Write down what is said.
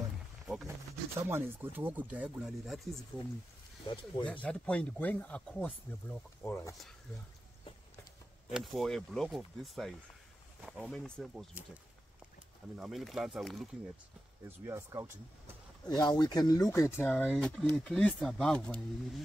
Okay. Someone is going to walk diagonally. That is from that point. That point going across the block. All right. Yeah. And for a block of this size, how many samples do you take? I mean, how many plants are we looking at as we are scouting? Yeah, we can look at at least above.